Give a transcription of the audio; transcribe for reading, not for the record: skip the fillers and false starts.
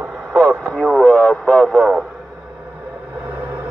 Fuck you, Bubble.